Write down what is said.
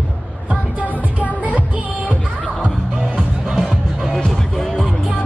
판타스틱한 느낌.